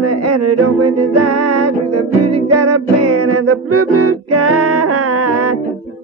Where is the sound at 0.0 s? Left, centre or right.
Right.